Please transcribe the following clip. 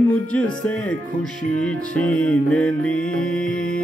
मुझसे खुशी छीन ली।